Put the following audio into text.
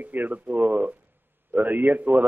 எடுத்து இயக்குவது.